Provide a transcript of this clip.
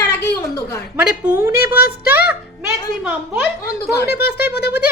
তার আগেই অন্ধকার। মানে 4:45 ম্যাক্সিমাম বল, অন্ধকার। 4:45টায় মোটামুটি।